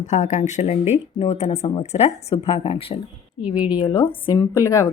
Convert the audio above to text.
శుభాకాంక్షలండి. నూతన సంవత్సర శుభాకాంక్షలు. ఈ వీడియోలో సింపుల్గా.